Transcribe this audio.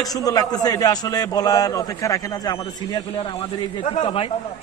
সুন্দর লাগতেছে, এটা আসলে বলার অপেক্ষা রাখে না যে আমাদের সিনিয়র প্লেয়ার, আমাদের এই যে টিক্কা ভাই।